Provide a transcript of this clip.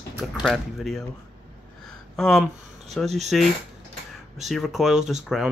A crappy video. So as you see, receiver coil is just ground.